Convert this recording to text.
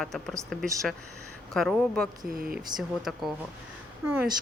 Просто більше коробок і всього такого. Ну і